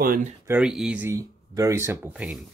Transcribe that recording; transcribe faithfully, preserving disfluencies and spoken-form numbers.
Fun, very easy, very simple painting.